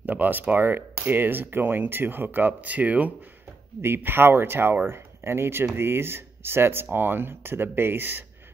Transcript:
The bus bar is going to hook up to the power tower, and each of these sets on to the base.